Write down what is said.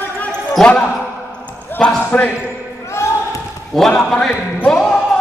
Wala. Fast break. Wala pa rin. Go!